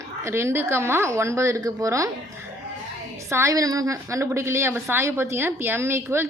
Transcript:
2, 9 எடுக்க போகிறோம். சாய்வு நம்ம கண்டுபிடிக்கலையே. அப்போ சாய்வு பார்த்தீங்கன்னா எம் ஈக்குவல்.